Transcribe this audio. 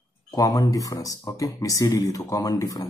Common difference. Okay, मी CD लिहितो, common difference.